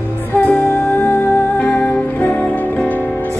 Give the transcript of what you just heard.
사랑해.